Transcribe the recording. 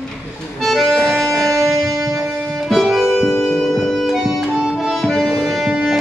(no speech)